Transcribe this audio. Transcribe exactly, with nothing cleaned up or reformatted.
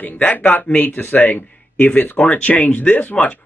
That got me to saying, if it's gonna change this much,